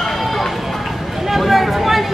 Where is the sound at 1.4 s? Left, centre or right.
Centre.